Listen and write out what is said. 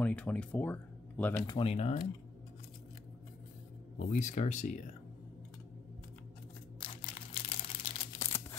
2024, 11/29, Luis Garcia.